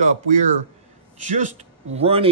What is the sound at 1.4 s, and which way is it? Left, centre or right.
Speech, centre.